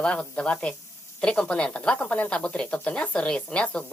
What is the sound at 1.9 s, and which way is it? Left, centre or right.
Speech, left.